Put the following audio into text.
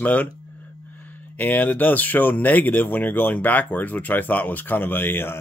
Mode. And it does show negative when you're going backwards, which I thought was kind of a